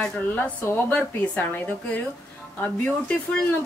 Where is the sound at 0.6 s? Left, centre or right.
Left.